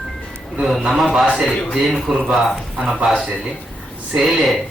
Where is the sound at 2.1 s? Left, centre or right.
Centre.